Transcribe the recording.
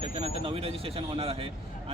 त्याच्यानंतर नवीन रजिस्ट्रेशन होणार आहे.